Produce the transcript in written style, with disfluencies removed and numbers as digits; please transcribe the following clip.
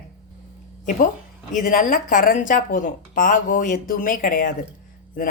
இப்போது இது நல்லா கரைஞ்சா போதும், பாகோ எதுவுமே கிடையாது. இது.